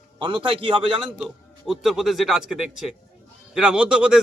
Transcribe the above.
অন্যথায় কি হবে জানেন তো? উত্তরপ্রদেশ যেটা আজকে দেখছে, যেটা মধ্যপ্রদেশ।